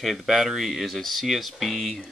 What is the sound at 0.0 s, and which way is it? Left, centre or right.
Speech, centre.